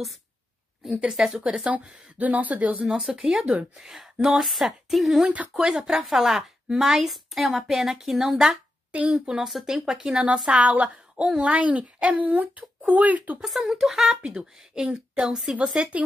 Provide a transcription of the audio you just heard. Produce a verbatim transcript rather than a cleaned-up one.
Entristece o coração do nosso Deus, do nosso Criador. Nossa, tem muita coisa para falar, mas é uma pena que não dá tempo. Nosso tempo aqui na nossa aula online é muito curto, passa muito rápido. Então, se você tem